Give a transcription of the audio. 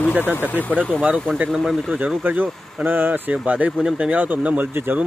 સુવિધા તમને તકલીફ પડે તો અમારો કોન્ટેક્ટ નંબર મિત્રો જરૂર કરજો અને ભાદરવી પૂનમ તમે આવો તો અમને મળજો જરૂર.